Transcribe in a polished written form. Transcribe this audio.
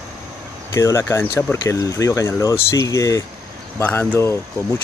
Quedó la cancha porque el río Cañaveralejo sigue bajando con mucha.